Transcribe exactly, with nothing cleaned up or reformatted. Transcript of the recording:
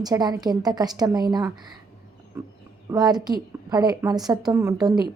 ఎంత కష్టమైనా వారికి పడే మనస్తత్వం ఉంటుంది.